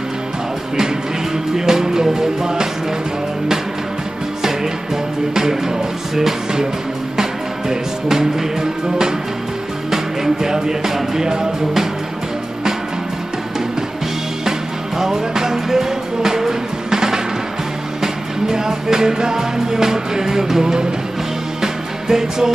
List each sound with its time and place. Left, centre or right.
1.6 s music: centre
5.3 s music: centre
15.0 s music: centre